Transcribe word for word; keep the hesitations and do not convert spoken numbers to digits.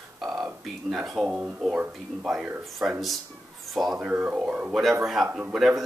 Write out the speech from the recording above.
Uh, beaten at home or beaten by your friend's father or whatever happened, whatever.